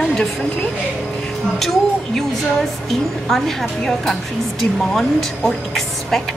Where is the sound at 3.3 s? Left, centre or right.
Centre.